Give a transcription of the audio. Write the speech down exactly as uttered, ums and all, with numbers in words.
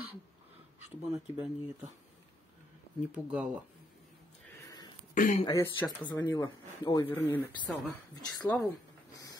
Чтобы она тебя не это, не пугала. А я сейчас позвонила, ой, вернее, написала Вячеславу.